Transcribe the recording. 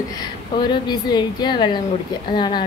ഓരോ പീസ് കഴിക്കുക, വെള്ളം കുടിക്കുക, അതാണ്.